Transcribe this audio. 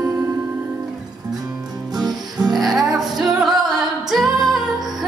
After all I've done.